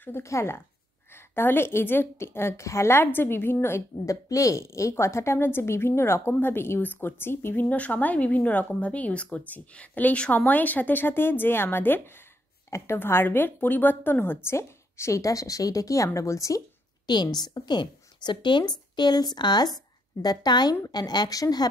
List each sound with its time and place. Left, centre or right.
0.0 s speech: left
4.0 s a woman's voice: left
17.0 s a woman's voice: left